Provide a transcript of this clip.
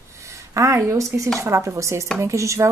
Ah, eu esqueci de falar pra vocês também que a gente vai